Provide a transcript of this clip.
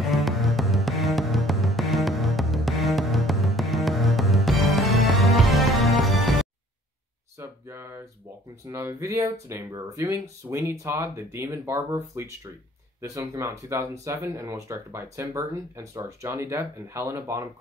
What's up guys, welcome to another video. Today we're reviewing Sweeney Todd, the Demon Barber of Fleet Street. This film came out in 2007 and was directed by Tim Burton and stars Johnny Depp and Helena Bonham.